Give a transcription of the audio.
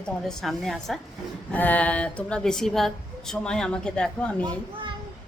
তোমাদের সামনে আসা। তোমরা বেশিরভাগ সময় আমাকে দেখো আমি।